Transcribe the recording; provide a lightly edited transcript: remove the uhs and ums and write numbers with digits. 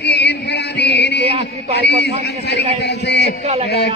अंसारी की तरफ से।